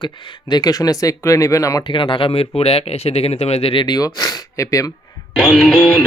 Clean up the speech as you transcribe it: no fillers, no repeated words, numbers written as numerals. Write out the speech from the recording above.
দেখে শুনে চেক করে নেবেন। আমার ঠিকানা ঢাকা মিরপুর 1, এসে দেখে নিতে পারেন যে রেডিও এফএম। মানব।